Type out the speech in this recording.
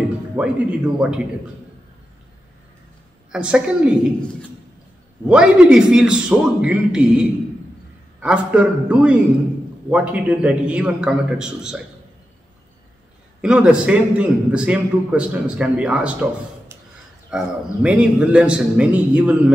Why did he do what he did? And secondly, why did he feel so guilty after doing what he did that he even committed suicide? You know, the same thing, the same two questions can be asked of many villains and many evil men.